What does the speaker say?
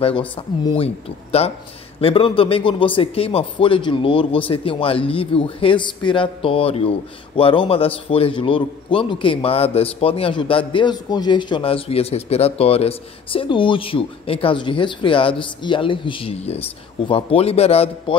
Vai gostar muito, tá? Lembrando também, quando você queima a folha de louro, você tem um alívio respiratório. O aroma das folhas de louro, quando queimadas, podem ajudar a descongestionar as vias respiratórias, sendo útil em caso de resfriados e alergias. O vapor liberado pode